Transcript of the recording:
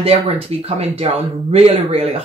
They're going to be coming down really, really